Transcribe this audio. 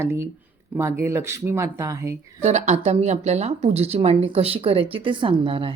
खाली मागे लक्ष्मी माता आहे. तर आता मी आपल्याला पूजेची मांडणी कशी करायची ते सांगणार आहे.